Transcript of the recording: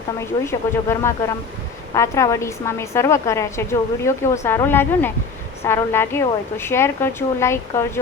તમે જોઈ શકો છો, ગરમા ગરમ પાથરા ડીશમાં મેં સર્વ કર્યા છે. જો વિડીયો કેવો સારો લાગ્યો ને, સારો લાગ્યો હોય તો શેર કરજો, લાઈક કરજો.